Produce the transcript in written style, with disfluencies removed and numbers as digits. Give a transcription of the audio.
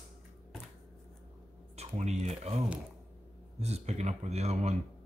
28. Oh, this is picking up where the other one.